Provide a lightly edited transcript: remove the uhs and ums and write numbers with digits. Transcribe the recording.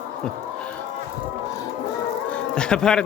Тепер.